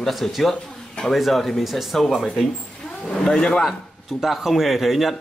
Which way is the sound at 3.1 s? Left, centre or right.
Left.